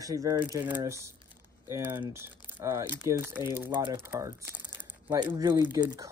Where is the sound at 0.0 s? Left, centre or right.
Centre.